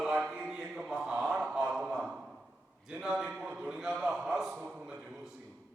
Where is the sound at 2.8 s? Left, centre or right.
Centre.